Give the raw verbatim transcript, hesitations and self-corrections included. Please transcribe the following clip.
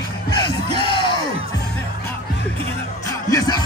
Let's go. Yes, sir.